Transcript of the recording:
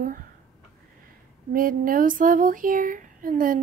Mid-nose level here, and then